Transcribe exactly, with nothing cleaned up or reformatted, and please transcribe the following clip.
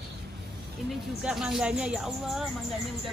Ini juga mangganya, ya Allah, mangganya udah.